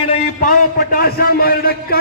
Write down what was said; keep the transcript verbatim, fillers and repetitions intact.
ഈ പാവപ്പെട്ട ആശാന്മാരുടെ.